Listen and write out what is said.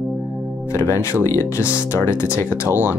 But eventually it just started to take a toll on